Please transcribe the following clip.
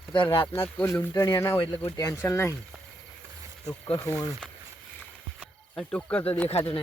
અત્યારે રાતના જ કોઈ લૂંટણિયા ના હોય એટલે કોઈ ટેન્શન નહીં. ટોક્કર હોવાનું, ટોક્કર તો દેખાતું નહીં.